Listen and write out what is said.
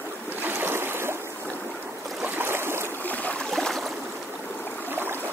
(no speech)